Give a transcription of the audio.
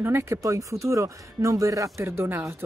Non è che poi in futuro non verrà perdonato.